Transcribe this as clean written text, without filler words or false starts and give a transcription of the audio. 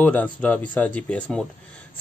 Dan sudah bisa GPS mode.